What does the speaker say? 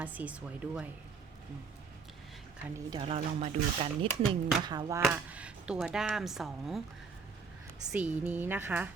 สีสวยด้วย คราวนี้เดี๋ยวเราลองมาดูกันนิดนึงนะคะว่าตัวด้ามสอง สีนี้นะคะ